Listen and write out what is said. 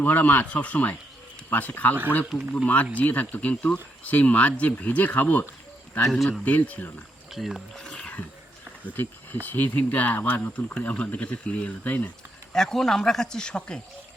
ভরা মাছ সবসময় পাশে খাল করে মাছ জিয়ে থাকতো, কিন্তু সেই মাছ যে ভেজে খাবো তার জন্য তেল ছিল না। তো ঠিক সেই দিনটা আবার নতুন করে আমাদের কাছে ফিরে এলো, তাই না? এখন আমরা খাচ্ছি শখে।